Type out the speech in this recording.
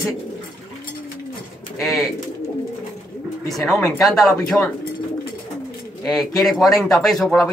Dice, no, me encanta la pichona. Quiere 40 pesos por la